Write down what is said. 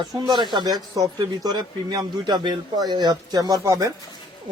সুন্দর একটা ব্যাগ, সফটের ভিতরে প্রিমিয়াম দুইটা বেল চেম্বার পাবেন।